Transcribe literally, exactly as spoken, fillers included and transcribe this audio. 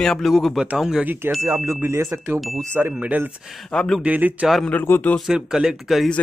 मैं आप लोगों को बताऊंगा कि कैसे आप लोग भी ले सकते हो बहुत सारे मेडल्स। आप लोग डेली चार मेडल को तो सिर्फ कलेक्ट कर ही सकते।